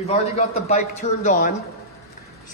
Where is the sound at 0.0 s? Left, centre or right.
Centre.